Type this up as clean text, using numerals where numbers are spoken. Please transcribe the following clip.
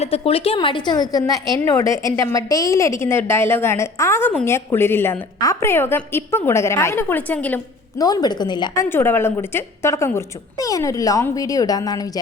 കുളിക്കാൻ മടിച്ചു നിൽക്കുന്ന എന്നോട് എന്റെ അമ്മ ഡെയിലി അടിക്കുന്ന ഒരു ഡയലോഗാണ് ആകെ മുങ്ങിയ കുളിരില്ലെന്ന്. ആ പ്രയോഗം ഇപ്പം ഗുണകരമായി. രാവിലെ കുളിച്ചെങ്കിലും നോൻപെടുക്കുന്നില്ല. ഞാൻ ചൂടുവെള്ളം കുടിച്ച് തുടക്കം കുറിച്ചു. ഇന്ന് ഞാനൊരു ലോങ് വീഡിയോ ഇടാന്നാണ് വിചാരിച്ചത്.